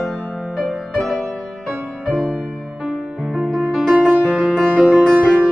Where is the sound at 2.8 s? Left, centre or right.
Centre.